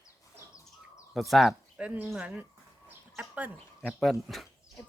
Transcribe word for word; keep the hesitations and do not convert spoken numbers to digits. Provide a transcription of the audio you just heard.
รสชาติ เป็นเหมือนแอปเปิ้ล แอปเปิ้ล แอป